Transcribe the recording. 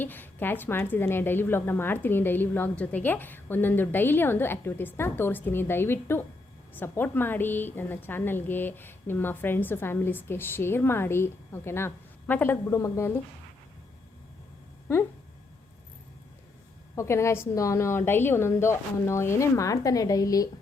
Catch ಮಾಡ್ತಿದ್ದಾನೆ. Daily ವ್ಲಾಗ್ನ ಮಾಡ್ತೀನಿ. ಡೈಲಿ ವ್ಲಾಗ್ ಜೊತೆಗೆ ಒಂದೊಂದು ಡೈಲಿ ಒಂದು ಆ್ಯಕ್ಟಿವಿಟೀಸ್ನ ತೋರಿಸ್ತೀನಿ. ದಯವಿಟ್ಟು ಸಪೋರ್ಟ್ ಮಾಡಿ ನನ್ನ ಚಾನಲ್ಗೆ, ನಿಮ್ಮ ಫ್ರೆಂಡ್ಸು ಫ್ಯಾಮಿಲೀಸ್ಗೆ ಶೇರ್ ಮಾಡಿ, ಓಕೆನಾ? ಮಾತಾಡೋದು ಬಿಡು ಮಗನಲ್ಲಿ. ಓಕೆನಾ ಗೈಸ್? ನಾನು ಡೈಲಿ ಒಂದೊಂದು ಅವನು ಏನೇನು ಮಾಡ್ತಾನೆ ಡೈಲಿ.